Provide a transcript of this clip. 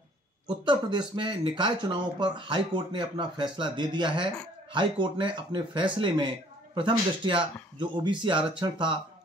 उत्तर प्रदेश में निकाय चुनावों पर हाई कोर्ट ने अपना फैसला दे दिया है। हाई कोर्ट ने अपने फैसले में प्रथम दृष्टया जो ओबीसी आरक्षण था।